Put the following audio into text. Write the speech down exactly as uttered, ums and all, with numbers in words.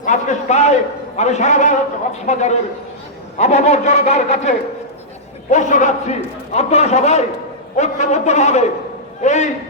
আজকে তাই আমি সারা কক্সবাজারের আপামর জনতার কাছে প্রশ্ন রাখছি, আপনারা সবাই ঐক্যবদ্ধভাবে এই।